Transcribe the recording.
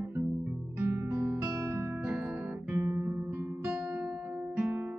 (no speech)